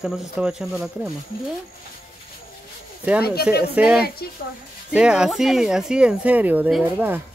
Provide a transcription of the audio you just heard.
Que no se estaba echando la crema. Bien. Sea así, así en serio, de verdad.